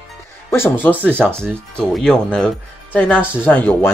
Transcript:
为什么说4小时左右呢？在那时算有完。